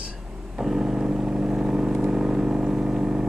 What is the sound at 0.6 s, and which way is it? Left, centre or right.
Vehicle, centre.